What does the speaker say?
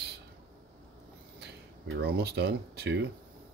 We are almost done. 2.